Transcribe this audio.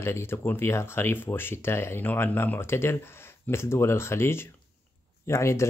التي تكون فيها الخريف والشتاء يعني نوعا ما معتدل مثل دول الخليج. يعني.